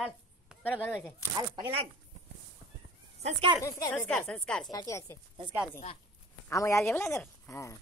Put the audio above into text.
બરોબર છે. હાલ પગે લાગ. સંસ્કાર, સંસ્કાર, સંસ્કાર છે. સાચી વાત છે. સંસ્કાર છે. આમ યાર છે બોલા. હા.